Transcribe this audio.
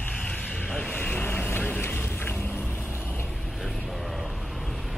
I like it. It's